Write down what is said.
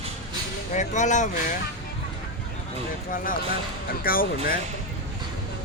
เฮ็ดก้อนเหล้าแหม เฮ็ดก้อนเหล้าตั้งอันเก่าพุ่นแหม